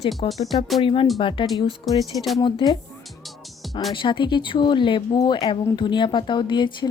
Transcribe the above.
যে কতটা পরিমাণ বাটার ইউজ করেছি এটার মধ্যে। সাথে কিছু লেবু এবং ধনিয়া পাতাও দিয়েছি।